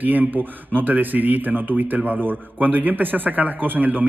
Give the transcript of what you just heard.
Tiempo, no te decidiste, no tuviste el valor. Cuando yo empecé a sacar las cosas en el